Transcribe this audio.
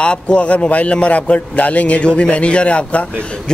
आपको अगर mobile number आपका डालेंगे, जो भी मैनेजर है आपका, जो।